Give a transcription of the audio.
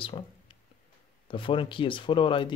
This one. The foreign key is follower ID.